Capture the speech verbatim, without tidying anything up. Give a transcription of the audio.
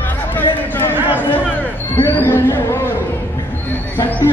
Biryani over. Sakthi.